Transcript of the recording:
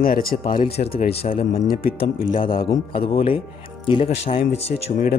അരച്ച് പാലിൽ ചേർത്ത് കഴിച്ചാൽ മഞ്ഞപ്പിത്തം ഇല്ലാതാകും. അതുപോലെ ഇല കഷായം വെച്ച് ചുമയുടെ